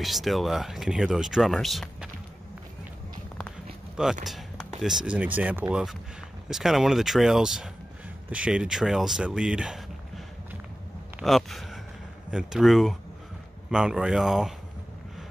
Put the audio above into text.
We still can hear those drummers. But this is an example of this kind of one of the trails, the shaded trails that lead up and through Mount Royal.